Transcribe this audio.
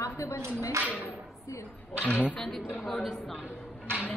After when they make the silk, they send it to Kurdistan. And then